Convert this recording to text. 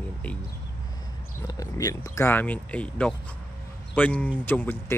មានអីមានផ្កាមានអីដុះពេញជុំវិញផ្ទះ។